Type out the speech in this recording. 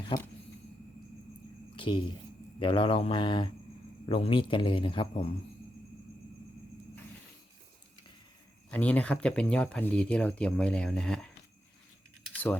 ครับ โอเค เดี๋ยวเราลองมา ลงมีดกันเลยนะครับผม อันนี้นะครับจะเป็นยอดพันดีที่เราเตรียมไว้แล้วนะฮะ ส่วน